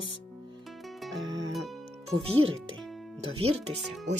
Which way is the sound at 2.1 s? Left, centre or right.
Right.